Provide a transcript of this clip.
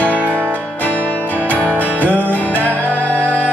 The night.